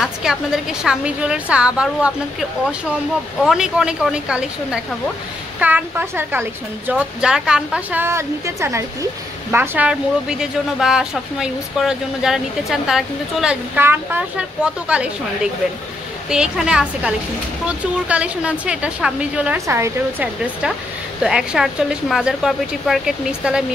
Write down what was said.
আজকে আপনাদেরকে শাম্মী জুয়েলার্স আবারও আপনাদেরকে অসম্ভব অনেক অনেক অনেক কালেকশন দেখাবো। কানপাশার কালেকশন, যারা কানপাশা নিতে চান আর কি, বাসার মুরব্বীদের জন্য বা সবসময় ইউজ করার জন্য যারা নিতে চান তারা কিন্তু চলে আসবেন। কানপাশার কত কালেকশন দেখবেন। তো এখানে আছে কালেকশন, প্রচুর কালেকশন আছে। এটা শাম্মী জুয়েলার্স, আর এটা হচ্ছে অ্যাড্রেসটা। তো 148 মাজার কোঅপারেটিভ মার্কেট, নিচতলা।